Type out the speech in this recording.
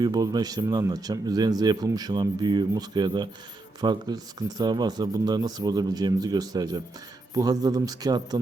Büyü bozma işlemini anlatacağım. Üzerinize yapılmış olan büyü, muska ya da farklı sıkıntılar varsa bunları nasıl bozabileceğimizi göstereceğim. Bu hazırladığımız kağıtta